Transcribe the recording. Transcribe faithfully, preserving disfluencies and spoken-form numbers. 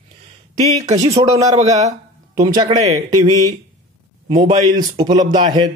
ती कशी सोडवणार बघा. तुमच्याकडे T V, mobiles उपलब्ध आहेत.